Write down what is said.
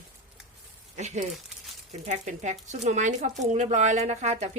เป็นแพ็คเป็นแพ็คซุปหน่อไม้นี่เขาปรุงเรียบร้อยแล้วนะคะแต่